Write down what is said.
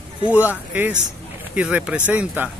Judas es y representa.